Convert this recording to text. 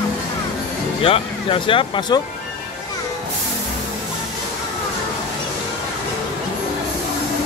Ya, siap-siap masuk.